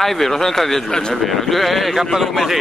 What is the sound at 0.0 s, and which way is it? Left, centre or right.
Speech, centre.